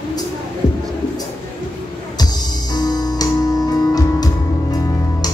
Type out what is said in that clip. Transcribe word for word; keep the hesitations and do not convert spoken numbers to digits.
(no speech)